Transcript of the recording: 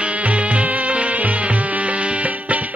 (no speech)